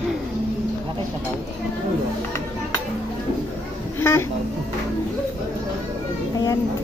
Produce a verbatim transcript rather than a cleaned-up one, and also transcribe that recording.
Bakit sabaw? Ha? Ayan.